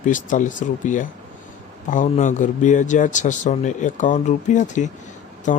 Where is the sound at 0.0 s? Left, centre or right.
Left.